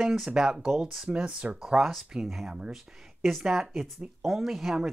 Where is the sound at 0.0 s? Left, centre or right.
Centre.